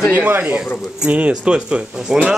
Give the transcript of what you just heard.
Внимание! Не-не, стой, стой. У нас